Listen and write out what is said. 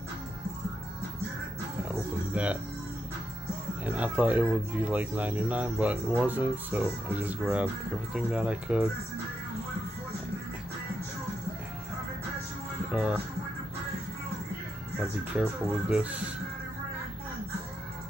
I opened that, and I thought it would be like 99, but it wasn't, so I just grabbed everything that I could. Gotta be careful with this.